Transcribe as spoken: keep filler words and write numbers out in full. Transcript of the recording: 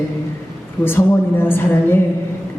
그리고 성원이나 사랑에.